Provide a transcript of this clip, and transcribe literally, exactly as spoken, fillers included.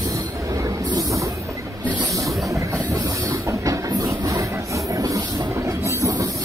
(no speech)